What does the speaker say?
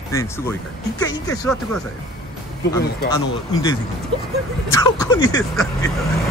ね、すごいから。一回一回座ってくださいよ。どこですか？運転席に。どこにですかって。